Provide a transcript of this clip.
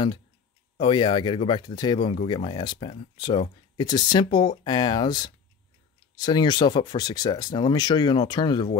oh yeah, I got to go back to the table and go get my S Pen. So it's as simple as setting yourself up for success. Now let me show you an alternative way.